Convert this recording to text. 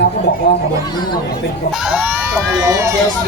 ก็บอกว่าขบวนนี้เนี่ยเป็นขบวน Hello, test.